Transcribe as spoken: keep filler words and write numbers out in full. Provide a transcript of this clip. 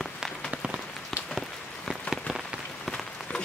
(no speech)